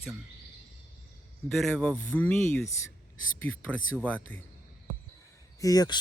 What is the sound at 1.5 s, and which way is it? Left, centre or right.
Speech, centre.